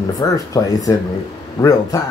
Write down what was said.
the first place in real time.